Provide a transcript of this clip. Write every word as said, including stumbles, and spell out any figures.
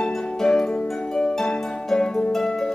(no speech)